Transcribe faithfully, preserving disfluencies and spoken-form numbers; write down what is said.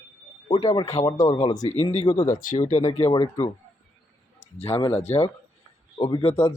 ওইটা আবার খাবার দাবার ভালো আছে। ইন্ডিগোতে যাচ্ছি, ওইটা নাকি আবার একটু ঝামেলা। যাই হোক, অভিজ্ঞতা।